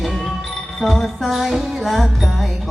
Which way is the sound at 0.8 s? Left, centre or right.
Centre.